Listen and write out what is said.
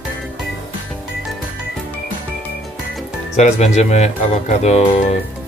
Zaraz będziemy awokado.